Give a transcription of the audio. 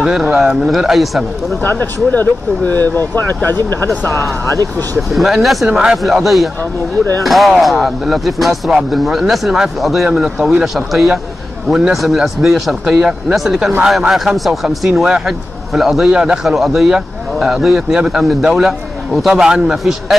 غير اي سبب. طب انت عندك شهود يا دكتور بوقائع التعذيب اللي حدث عليك في ما الناس اللي معايا في القضية. موجودة يعني. عبد اللطيف نصر وعبد المعين، الناس اللي معايا في القضية من الطويلة شرقية، والناس من الاسدية شرقية، الناس اللي كان معايا 55 واحد في القضية، دخلوا قضية نيابة امن الدولة، وطبعا ما فيش.